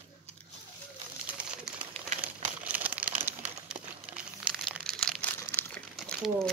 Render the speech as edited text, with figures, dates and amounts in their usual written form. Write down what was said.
ხო.